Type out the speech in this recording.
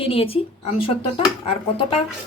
নিয়েছি আমসত্ত্বটা, আর কতটা।